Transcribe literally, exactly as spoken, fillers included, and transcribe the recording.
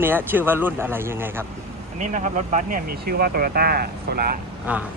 เนี้ยชื่อว่ารุ่นอะไรยังไงครับ อันนี้นะครับรถบัสเนี่ยมีชื่อว่า Toyota Sola อ่า